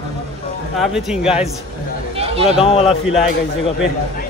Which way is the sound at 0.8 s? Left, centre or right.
Centre.